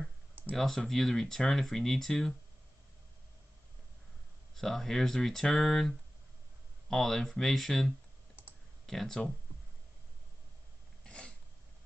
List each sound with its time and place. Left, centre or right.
0.6 s speech: centre
4.6 s speech: centre
11.1 s a sound: centre